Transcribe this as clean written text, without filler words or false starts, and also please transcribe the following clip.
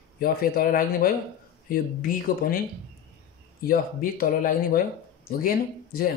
FA तल लाग्ने भयो, यो बीको पनि एफबी तल लाग्ने भयो, हो कि होइन? त्यसैले।